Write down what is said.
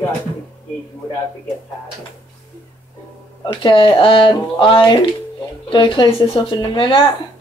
Okay, I'm going to close this off in a minute.